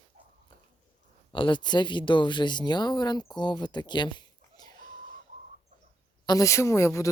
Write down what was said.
Але це відео вже зняв ранкове таке. А на цьому я буду.